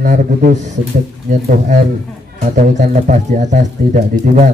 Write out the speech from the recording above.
Senar putus untuk nyentuh air atau ikan lepas di atas tidak ditimbang.